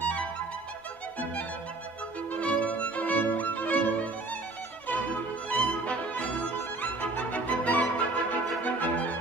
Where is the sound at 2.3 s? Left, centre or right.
Left.